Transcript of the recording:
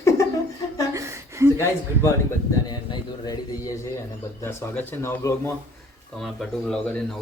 Guys, good morning બધાને. નહીં તો રેડી થઈ ગયા છે અને બધા સ્વાગત છે નવા બ્લોગમાં. તો અમારા પટુ બ્લોગરે નવું.